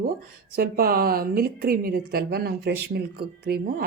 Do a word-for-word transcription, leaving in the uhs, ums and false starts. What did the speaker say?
ಸ್ವಲ್ಪ milk cream ಇರುತ್ತಲ್ವ, ನಾವು fresh milk cream.